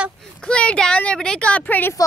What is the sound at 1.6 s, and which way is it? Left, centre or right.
Speech, left.